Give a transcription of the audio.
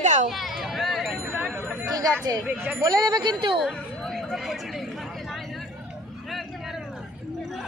দাও, ঠিক আছে, বলে দেবে কিন্তু।